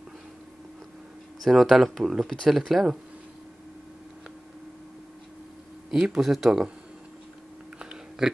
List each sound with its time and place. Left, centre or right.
1.4 s speech: centre
5.9 s speech: centre
7.8 s a sound: centre